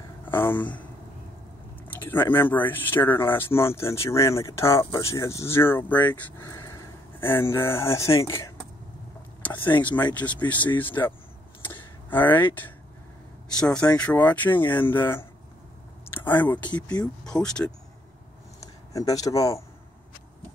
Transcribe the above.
You might remember I started her last month and she ran like a top, but she has zero brakes, and I think things might just be seized up. Alright, so thanks for watching, and I will keep you posted. And best of all,